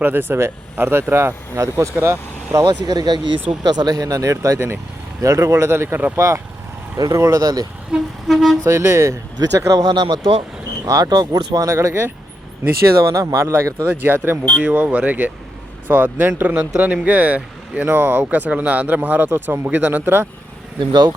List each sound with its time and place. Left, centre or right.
0.0 s speech: right
2.6 s speech: right
7.4 s speech: right
7.9 s vehicle: centre
8.3 s speech: centre
8.6 s speech: right
9.4 s speech: right
9.8 s speech: right
10.8 s speech: right
11.7 s speech: right
13.8 s speech: right
20.7 s speech: right